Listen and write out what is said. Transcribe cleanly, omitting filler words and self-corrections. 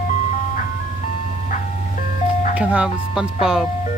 Can have SpongeBob.